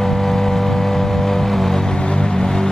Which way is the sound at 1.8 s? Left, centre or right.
Left.